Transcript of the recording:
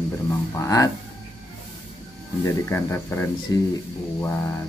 Bermanfaat, menjadikan referensi buat.